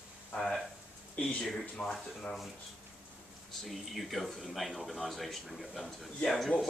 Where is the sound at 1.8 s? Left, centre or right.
Centre.